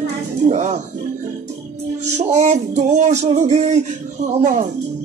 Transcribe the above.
না, সব দোষ হলো গিয়ে আমার।